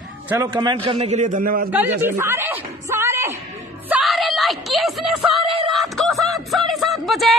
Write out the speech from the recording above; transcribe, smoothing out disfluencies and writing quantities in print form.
चलो कमेंट करने के लिए धन्यवाद। कल भी सारे सारे सारे लाइक किए इसने, सारे रात को 7 7:30 बजे।